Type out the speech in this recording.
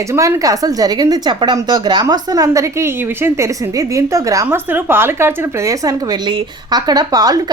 యజమానికి అసలు జరిగింది చెప్పడంతో గ్రామస్తులందరికీ ఈ విషయం తెలిసింది. దీంతో గ్రామస్తులు పాలు కార్చిన ప్రదేశానికి వెళ్ళి అక్కడ పాలు